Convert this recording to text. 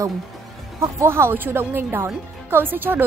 Hoắc Vũ Hạo chủ động nghênh đón, cậu sẽ cho đối.